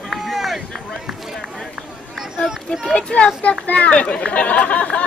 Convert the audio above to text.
The pitcher has stepped back.